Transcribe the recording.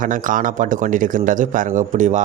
காணப்பட்டு கொண்டிருக்கின்றது. பாருங்க எப்படி.